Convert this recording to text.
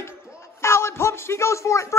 Allen pumps, he goes for it.